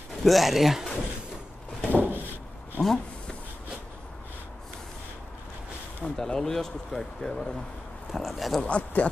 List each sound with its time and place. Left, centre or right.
0.2 s speech: centre
1.9 s a sound: right
2.8 s a sound: centre
6.0 s speech: centre
8.1 s speech: centre
8.6 s speech: left